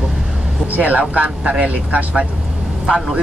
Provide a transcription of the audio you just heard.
Siellä on kanttarellit kasvat pannu.